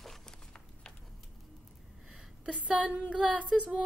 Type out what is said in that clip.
The sunglasses.